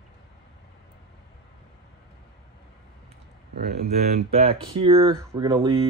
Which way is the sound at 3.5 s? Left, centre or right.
Right.